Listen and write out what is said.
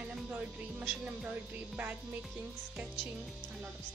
Embroidery, machine embroidery, bag making, sketching, a lot of stuff.